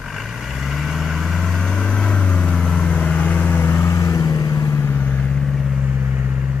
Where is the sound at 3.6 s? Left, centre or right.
Left.